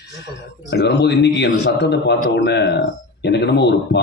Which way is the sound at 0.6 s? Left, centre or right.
Left.